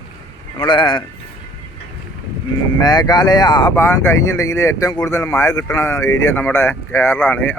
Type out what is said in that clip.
നമ്മളെ മേഘാലയ ആ ഭാഗം കഴിഞ്ഞിട്ടുണ്ടെങ്കിൽ ഏറ്റവും കൂടുതൽ മഴ കിട്ടുന്ന ഏരിയ നമ്മുടെ കേരളമാണ്.